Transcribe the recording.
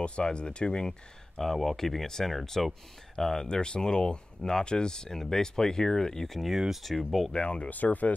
Both sides of the tubing while keeping it centered. So there's some little notches in the base plate here that you can use to bolt down to a surface.